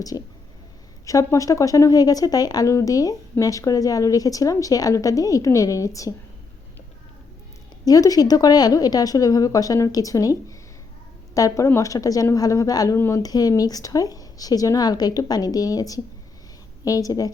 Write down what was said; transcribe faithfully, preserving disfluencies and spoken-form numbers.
কুচি। সব মশলা কষানো হয়ে গেছে, তাই আলু দিয়ে ম্যাশ করে যে আলু রেখেছিলাম সেই আলুটা দিয়ে একটু নেড়ে নিচ্ছি। যেহেতু সিদ্ধ করাই আলু, এটা আসলে এভাবে কষানোর কিছু নেই। তারপরে মশলাটা যেন ভালোভাবে আলুর মধ্যে মিক্সড হয় সেজন্য হালকা একটু পানি দিয়ে নিয়েছি। এই যে দেখ।